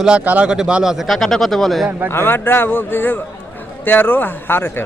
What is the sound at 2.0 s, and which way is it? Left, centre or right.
A man's voice, left.